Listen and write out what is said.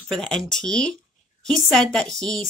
For the NT, he said that he